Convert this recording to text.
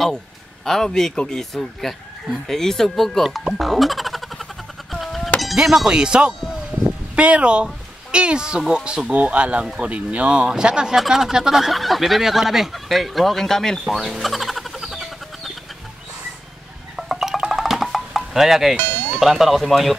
Aw, abi kog isog ka. Kay isog po ko. Di man ko isog. Pero isugo-sugo lang ko ninyo. Shut up, shut up, shut up, shut up. Bebe, be, ako na be. Kay uhaw king Camel. Kaya kay ipalantaw na ko sa mga.